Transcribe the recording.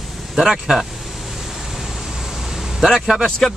تركها تركها بس كب.